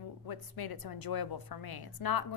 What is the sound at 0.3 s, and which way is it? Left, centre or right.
A woman's voice, left.